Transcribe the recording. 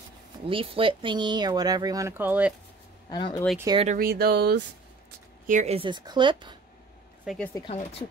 Leaflet thingy or whatever you want to call it. I don't really care to read those. Here is this clip. I guess they come with two.